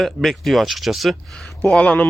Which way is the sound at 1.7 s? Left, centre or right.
Left.